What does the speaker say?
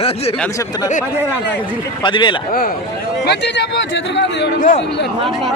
ఎంత చెప్తున్నారు? 10,000.